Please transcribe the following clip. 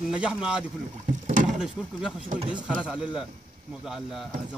النجاح ما عادي كلكم. نحن نشكركم يا أخي شكر جزيل خلاص على موضوع.